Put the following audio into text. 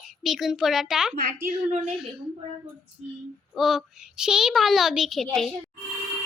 বেগুন পোড়াটা? মাটির উনুনে বেগুন পোড়া করছি। ও, সেই ভালো হবে খেতে। গ্যাসের।